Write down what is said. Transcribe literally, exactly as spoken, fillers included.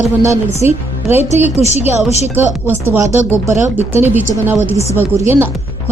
ನಡೆಸಿ ರೈತರಿಗೆ ಕೃಷಿಗೆ ಅವಶ್ಯಕ ವಸ್ತುವಾದ ಗೊಬ್ಬರ, ಬಿತ್ತನೆ ಬೀಜವನ್ನು ಒದಗಿಸುವ ಗುರಿಯನ್ನ.